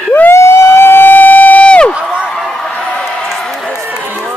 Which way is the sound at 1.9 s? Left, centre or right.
Centre.